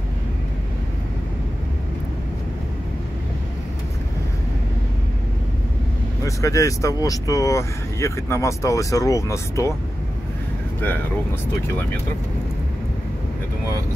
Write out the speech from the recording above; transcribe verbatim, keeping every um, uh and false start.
Ну, исходя из того, что ехать нам осталось ровно сто, да, ровно сто километров, я думаю,